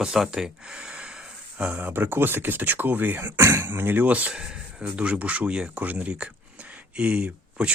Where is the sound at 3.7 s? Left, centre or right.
Right.